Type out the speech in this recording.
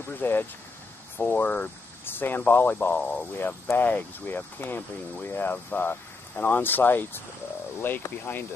Cooper's Edge for sand volleyball. We have bags, we have camping, we have an on-site lake behind.